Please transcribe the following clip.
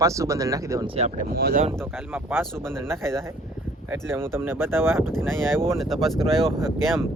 પાછું બંદર નાખી દેવાનું છે આપણે. મોજ આવે ને તો કાલમાં પાછું બંદર નખાઈ જાય. એટલે હું તમને બતાવવા હાટુથી અહીંયા આવ્યો ને તપાસ કરવા આવ્યો કેમ.